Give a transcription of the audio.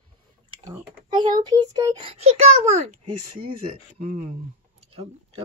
Oh. I hope he's going. He got one. He sees it. Mm. Up, up.